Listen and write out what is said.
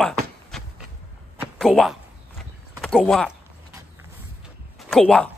Go up. Go up. Go up.